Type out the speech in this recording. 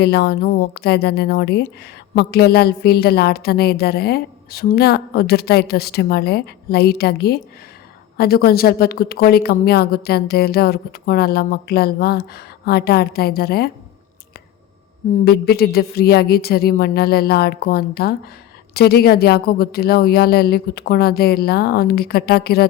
ಇಲ್ಲ, ಅವನು ಹೋಗ್ತಾ ಇದ್ದಾನೆ ನೋಡಿ. ಮಕ್ಕಳೆಲ್ಲ ಅಲ್ಲಿ ಫೀಲ್ಡಲ್ಲಿ ಆಡ್ತಾನೆ ಇದ್ದಾರೆ. ಸುಮ್ಮನೆ ಉದುರ್ತಾ ಇತ್ತು ಅಷ್ಟೇ ಮಳೆ ಲೈಟಾಗಿ. ಅದಕ್ಕೊಂದು ಸ್ವಲ್ಪ ಹೊತ್ತು ಕುತ್ಕೊಳ್ಳಿ, ಕಮ್ಮಿ ಆಗುತ್ತೆ ಅಂತ ಹೇಳಿದ್ರೆ ಅವ್ರು ಕುತ್ಕೊಳಲ್ಲ, ಮಕ್ಕಳಲ್ವಾ, ಆಟ ಆಡ್ತಾ ಇದ್ದಾರೆ. ಬಿಟ್ಬಿಟ್ಟಿದ್ದೆ ಫ್ರೀಯಾಗಿ ಚರಿ ಮಣ್ಣಲ್ಲೆಲ್ಲ ಆಡ್ಕೊ ಅಂತ. ಚರಿಗೆ ಅದು ಯಾಕೋ ಗೊತ್ತಿಲ್ಲ, ಉಯ್ಯಾಲೆಯಲ್ಲಿ ಕುತ್ಕೊಳೋದೇ ಇಲ್ಲ. ಅವನಿಗೆ ಕಟ್ಟಾಕಿರೋ.